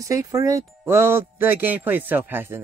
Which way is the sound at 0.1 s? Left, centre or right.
Right.